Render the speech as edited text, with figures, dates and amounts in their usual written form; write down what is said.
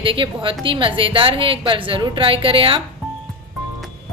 देखिए बहुत ही मज़ेदार है, एक बार ज़रूर ट्राई करें आप।